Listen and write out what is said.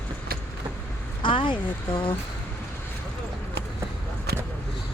Ay, eto.